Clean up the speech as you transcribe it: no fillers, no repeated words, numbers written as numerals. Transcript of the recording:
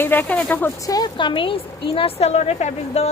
এই দেখেন, এটা হচ্ছে কামিজ, ইনার সালোয়ারের ফ্যাব্রিক দেওয়া।